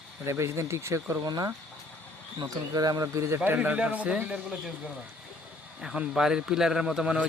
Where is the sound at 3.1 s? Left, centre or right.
Right.